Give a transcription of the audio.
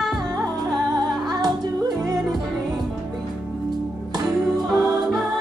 I'll do anything for you. You are my.